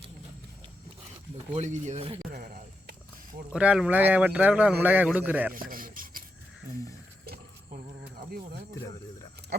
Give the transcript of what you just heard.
இந்த கோழி வீதி. ஒரு ஆள் மிளகாய் வெட்டுறார், ஒரு ஆள் மிளகாய் கொடுக்குறார். போடு போடு போடு, அப்படியே போடு.